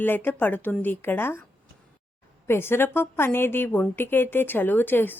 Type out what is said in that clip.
అయితే పడుతుంది ఇక్కడ. పెసరపప్పు అనేది ఒంటికైతే చలువ చేస్తుంది.